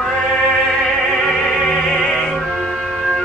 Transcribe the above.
Rain.